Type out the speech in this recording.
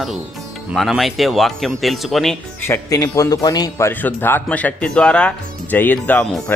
మనమైతే వాక్యం తెలుసుకొని శక్తిని పొందుకొని పరిశుద్ధాత్మ శక్తి ద్వారా జయిద్దాము.